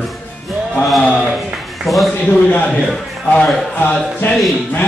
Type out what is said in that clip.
So let's see who we got here. All right, Teddy.